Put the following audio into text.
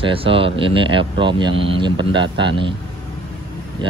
Prosesor ini EEPROM yang nyimpen data nih. Ya.